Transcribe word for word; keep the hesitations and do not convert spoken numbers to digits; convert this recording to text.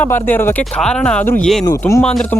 ಬರದೇ ಇರೋದಕ್ಕೆ ಕಾರಣ ಆದರೂ ಏನು? ತುಂಬ ಅಂದರೆ ತುಂಬ.